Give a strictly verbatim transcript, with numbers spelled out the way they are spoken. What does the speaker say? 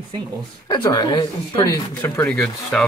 Singles. That's alright. It's pretty, some pretty good stuff.